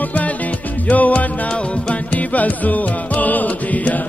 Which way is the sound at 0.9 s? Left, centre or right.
Left.